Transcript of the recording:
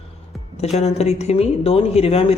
त्याच्यानंतर इथे मी 2 हिरव्या